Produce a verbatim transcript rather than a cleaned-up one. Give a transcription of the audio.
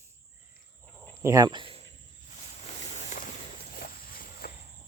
นี่ครับ